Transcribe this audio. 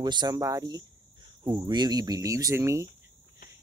With somebody who really believes in me.